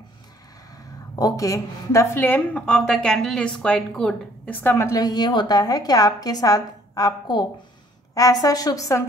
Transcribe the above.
Okay, the flame of the candle is quite good. इसका मतलब ये होता है कि आपके साथ आपको ऐसा शुभ संकेत।